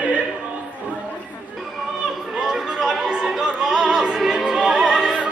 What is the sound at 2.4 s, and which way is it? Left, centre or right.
Opera, centre.